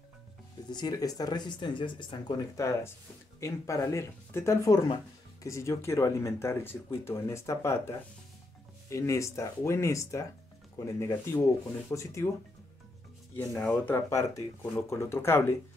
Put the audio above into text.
Es decir, estas resistencias están conectadas en paralelo, de tal forma que si yo quiero alimentar el circuito en esta pata, en esta o en esta, con el negativo o con el positivo, y en la otra parte coloco el otro cable,